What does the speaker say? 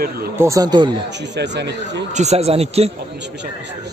94. 382 382 65 61.